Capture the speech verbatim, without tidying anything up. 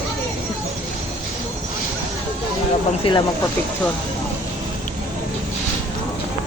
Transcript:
Nagabang sila magpa-picture.